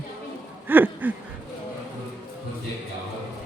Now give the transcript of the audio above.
เพิ่นเจ็บเก่า